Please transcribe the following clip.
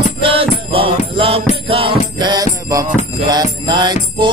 Kanei bam lam khang, kanei bam kai nai pu.